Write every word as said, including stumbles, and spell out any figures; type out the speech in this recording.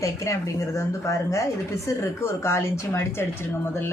தைக்கிறேன் அப்படிங்கிறத வந்து பாருங்கள். இது பிசுறு இருக்குது, ஒரு கால் இன்ச்சு மடிச்சு அடிச்சிருங்க முதல்ல.